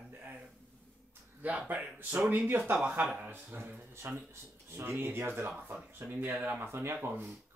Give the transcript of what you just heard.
Ya, pero son indios tabajaras. Indias de la Amazonia. Son indias de la Amazonia con.